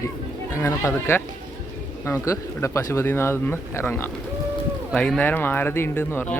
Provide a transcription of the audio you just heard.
അങ്ങനെ പതുക്കെ നമുക്ക് ഇവിടെ പശുപതിനാഥിൽ നിന്ന് ഇറങ്ങാം. വൈകുന്നേരം ആരതി ഉണ്ടെന്ന് പറഞ്ഞു.